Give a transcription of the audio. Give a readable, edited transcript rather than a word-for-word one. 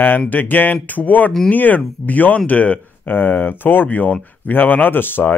And again, toward near beyond the Tourbillon, we have another side.